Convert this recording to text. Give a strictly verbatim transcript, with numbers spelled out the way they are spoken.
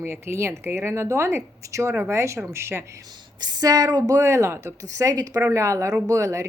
Моя клієнтка Ірина Доник вчора вечором ще все робила, тобто все відправляла, робила.